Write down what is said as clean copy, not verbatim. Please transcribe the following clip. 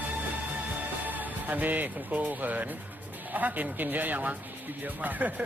ท่านดีคุณครูเหิน กินเยอะยังวะ กินเยอะมาก